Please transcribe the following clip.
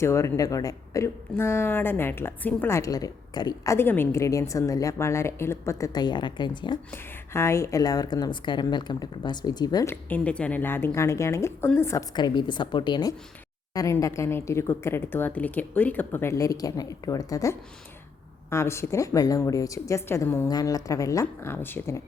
ചോറിന്റെ കൂടെ ഒരു നാടനായിട്ടുള്ള സിമ്പിളായിട്ടുള്ളൊരു കറി. അധികം ഇൻഗ്രീഡിയൻസ് ഒന്നുമില്ല, വളരെ എളുപ്പത്തിൽ തയ്യാറാക്കുകയും ചെയ്യാം. ഹായ്, എല്ലാവർക്കും നമസ്കാരം. Welcome to Prabhas Veggie World. എന്റെ ചാനൽ ആദ്യം കാണുകയാണെങ്കിൽ ഒന്ന് സബ്സ്ക്രൈബ് ചെയ്ത് സപ്പോർട്ട് ചെയ്യണേ. കറി ഉണ്ടാക്കാനായിട്ടൊരു കുക്കർ എടുത്തു. അതിലേക്ക് ഒരു കപ്പ് വെള്ളരിക്കാണ് ഇട്ട് കൊടുത്തത്. ആവശ്യത്തിന് വെള്ളം കൂടി ഒഴിച്ചു. ജസ്റ്റ് അത് മുങ്ങാനുള്ളത്ര വെള്ളം ആവശ്യത്തിന്.